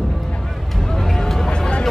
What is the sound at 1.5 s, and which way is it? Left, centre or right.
Music, left.